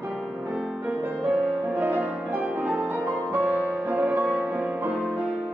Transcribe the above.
(no speech)